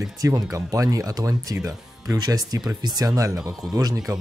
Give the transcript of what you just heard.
Коллективом компании «Атлантида» при участии профессионального художника.